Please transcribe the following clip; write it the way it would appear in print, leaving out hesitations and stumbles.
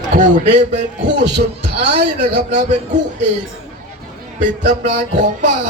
คู่นี้เป็นคู่สุดท้ายนะครับนะเป็นคู่เอก ปิดตำนานของบ้า